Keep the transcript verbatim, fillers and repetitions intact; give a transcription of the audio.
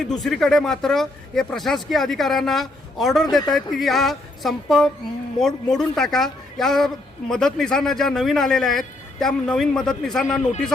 दुसरीकडे मात्र हे प्रशासकीय अधिकाऱ्यांना ऑर्डर देत आहेत की हा संप मोड मोडून टाका. या मदतनीसांना ज्या नवीन आलेल्या आहेत त्या नवीन मदतनीसांना नोटीस.